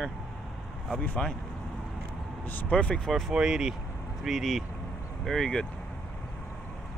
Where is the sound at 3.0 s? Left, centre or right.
Centre.